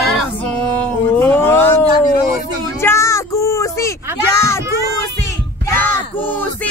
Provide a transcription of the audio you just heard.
Jacuzzi, jacuzzi, jacuzzi.